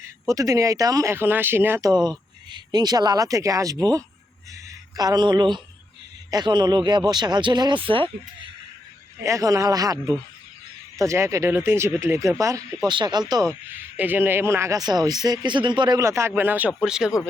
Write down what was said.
প্রতিদিনই আইতাম, এখন আসি না। তো ইনশাল্লাহ আলা থেকে আসবো, কারণ হলো এখন হলো গিয়া বর্ষাকাল চলে গেছে, এখন হালা হাঁটবো। তো যাই হোক, এটা হলো 300 ফিট লেকের পার। বর্ষাকাল তো এই জন্য এমন আগাছা হয়েছে, কিছুদিন পরে এগুলো থাকবে না, সব পরিষ্কার করবে।